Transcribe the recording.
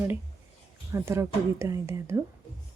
ನೋಡಿ, ಆ ಥರ ಕುದೀತಾ ಇದೆ ಅದು.